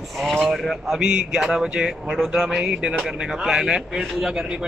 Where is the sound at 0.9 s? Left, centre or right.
Centre.